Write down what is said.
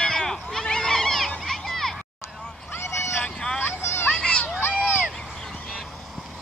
Let's go, Coach.